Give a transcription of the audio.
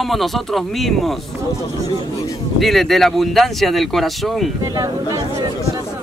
Somos nosotros mismos. Dile, de la abundancia del corazón.